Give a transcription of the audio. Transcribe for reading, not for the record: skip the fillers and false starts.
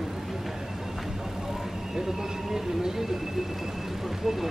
Этот очень медленно едет, и где-то посреди прохода.